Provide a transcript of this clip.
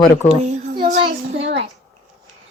వరకు.